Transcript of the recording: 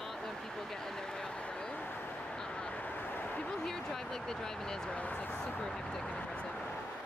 Not when people get in their way on the road. People here drive like they drive in Israel. It's like super hectic and aggressive.